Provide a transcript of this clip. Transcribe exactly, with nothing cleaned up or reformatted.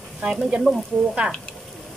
ไข่มันจะนุ่มฟูค่ะ